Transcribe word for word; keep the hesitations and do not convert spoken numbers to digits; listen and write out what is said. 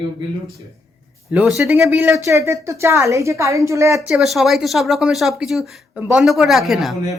বিল উঠছে। লোডশেডিংয়ে বিল হচ্ছে, এদের তো চাল, এই যে কারেন্ট চলে যাচ্ছে, এবার সবাই তো সব রকমের সব কিছু বন্ধ করে রাখে না। এখন।